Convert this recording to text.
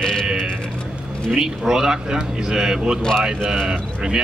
Unique product is a worldwide premiere.